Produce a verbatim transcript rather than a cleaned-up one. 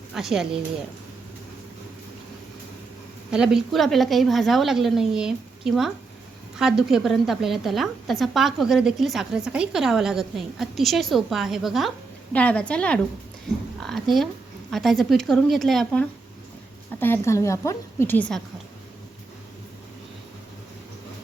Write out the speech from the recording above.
अशी आलेली आहे. याला बिलकुल आपल्याला काही भाजावं लागलं नाही आहे किंवा हात दुखेपर्यंत आपल्याला त्याला त्याचा पाक वगैरे देखील साखरेचा काही करावा लागत नाही. अतिशय सोपा आहे बघा डाळव्याचा लाडू. आता आता याचं पीठ करून घेतलं आहे आपण. आता ह्यात घालूया आपण पिठी साखर.